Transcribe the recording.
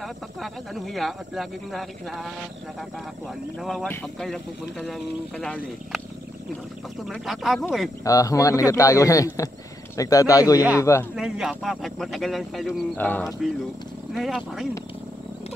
Pagka ano hiya at laging nakakaakuan, nawawala pag kayo nagpupunta ng kanali. Pastor, nagtatago eh. Ah, mga nagtatago. Nagtatago yung iba. Nahiya pa, kahit matagal lang siya yung kabilo, nahiya pa rin.